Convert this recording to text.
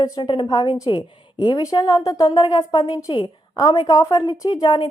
వచ్చినట్టుని భావించి ఈ విషయంలో అంత తొందరగా స్పందించి ఆమెకు ఆఫర్లు ఇచ్చి జానీ.